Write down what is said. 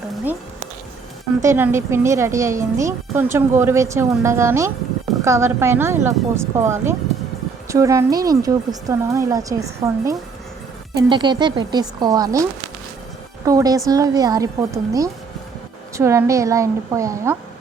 ఉంటుంది. అంతేనండి, పిండి రెడీ అయ్యింది. కొంచెం గోరువెచ్చగా ఉండగానే ఒక కవర్ పైన ఇలా పోసుకోవాలి. చూడండి, నేను చూపిస్తున్నాను, ఇలా చేసుకోండి. ఎండకైతే పెట్టేసుకోవాలి. 2 డేస్లో ఇది ఆరిపోతుంది. చూడండి ఎలా ఎండిపోయాయో.